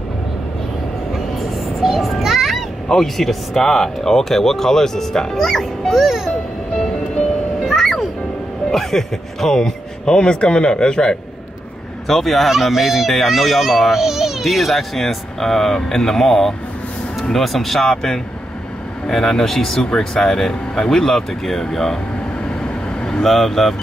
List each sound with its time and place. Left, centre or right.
1.1 s music: centre
2.9 s speech: centre
5.9 s speech: centre
7.6 s music: centre
8.7 s speech: centre
12.1 s speech: centre
22.4 s vehicle: centre
23.2 s speech: centre